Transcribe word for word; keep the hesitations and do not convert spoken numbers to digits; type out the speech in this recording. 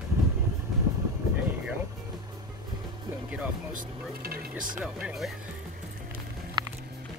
There you go. You're gonna get off most of the roadway yourself anyway.